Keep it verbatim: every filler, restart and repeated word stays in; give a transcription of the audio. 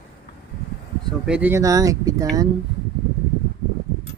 So, pwede nyo nang higpitan.